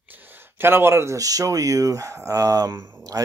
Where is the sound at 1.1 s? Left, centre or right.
Right.